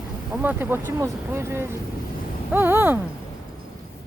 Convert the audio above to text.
엄마한테 멋진 모습 보여줘야지. 응, 응.